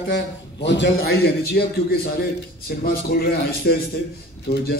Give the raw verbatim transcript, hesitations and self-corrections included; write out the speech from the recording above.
है बहुत जल्द आ ही जानी चाहिए अब, क्योंकि सारे सिनेमाज खुल रहे हैं आहिस्ते आहिस्ते। तो जैसे।